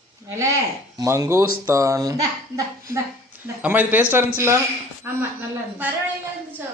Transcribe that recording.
மங்கோஸ்தான். அம்மா, இது டேஸ்டா இருந்துச்சுல? ஆமா, நல்லா இருந்துச்சு.